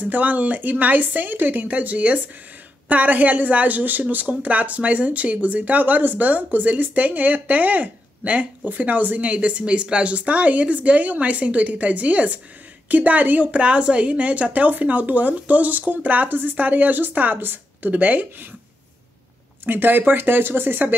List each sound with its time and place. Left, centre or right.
0.0 s speech: right
19.6 s speech: right